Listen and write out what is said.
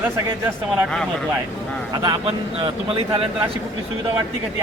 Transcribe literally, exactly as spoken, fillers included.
सगळ्यात जास्त मला वाटतं महत्व आहे. आता आपण अ, तुम्हाला इथं आल्यानंतर अशी कुठली सुविधा वाटते का ती?